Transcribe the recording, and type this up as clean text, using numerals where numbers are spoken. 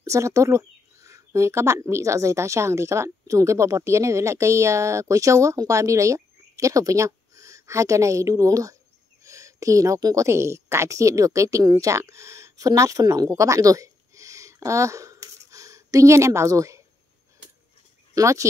Rất là tốt luôn. Đấy, các bạn bị dạ dày tá tràng thì các bạn dùng cái bọt bọt tía này với lại cây quế châu á, hôm qua em đi lấy á, kết hợp với nhau. Hai cái này đun uống thôi thì nó cũng có thể cải thiện được cái tình trạng phân nát phân lỏng của các bạn rồi. Tuy nhiên em bảo rồi, nó chỉ